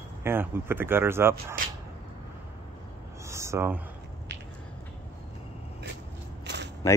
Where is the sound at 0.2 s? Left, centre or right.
Centre.